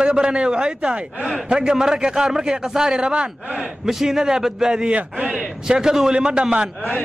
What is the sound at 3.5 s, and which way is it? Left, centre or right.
A man's voice, centre.